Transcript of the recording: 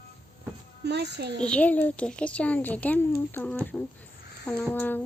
Masaya.